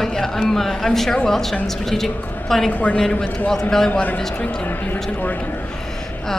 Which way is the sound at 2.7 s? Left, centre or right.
Left.